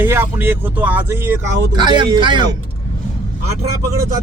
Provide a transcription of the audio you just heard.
हे आपण एक होतो, आजही एक आहोत, उद्याही एक कायम, कायम. राहू. 18 पगड.